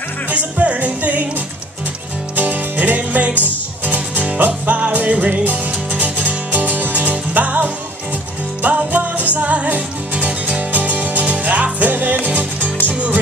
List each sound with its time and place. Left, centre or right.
0.3 s music: right
2.3 s music: right